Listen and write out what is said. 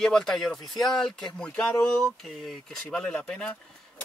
Llevo al taller oficial, que es muy caro, que si vale la pena.